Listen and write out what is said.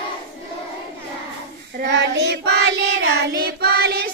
रले पले रले पले।